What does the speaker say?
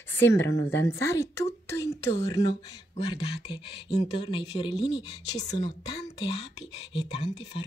Sembrano danzare tutto intorno. Guardate, intorno ai fiorellini ci sono tante api e tante farfalle.